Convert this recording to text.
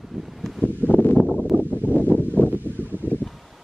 (no speech)